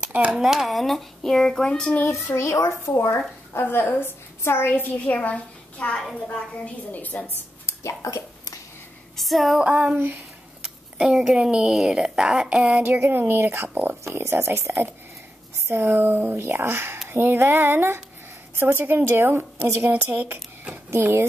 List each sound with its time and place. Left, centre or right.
0.3 s speech: centre
2.0 s a child's voice: left
3.5 s a woman's voice: left
4.9 s a woman's voice: left
8.0 s speech: left
9.1 s a sound: centre
9.6 s female singing: right
9.9 s a woman's voice: right
10.6 s a sound: centre
11.3 s speech: centre
11.7 s speech: centre
13.0 s a woman's voice: right
15.8 s a woman's voice: right
21.0 s a woman's voice: right